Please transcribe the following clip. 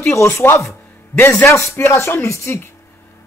Qui reçoivent des inspirations mystiques.